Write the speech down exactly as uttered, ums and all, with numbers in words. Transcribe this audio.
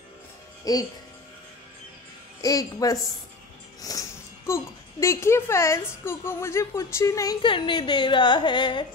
एक एक बस। कुक देखिए फैंस, कुकू मुझे कुछ ही नहीं करने दे रहा है।